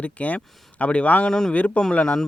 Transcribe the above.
இருக்கேன். அப்படி வாங்கணும்னு விருப்பமுள்ள நண்பர்.